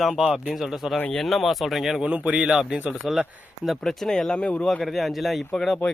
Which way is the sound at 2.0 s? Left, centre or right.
Right.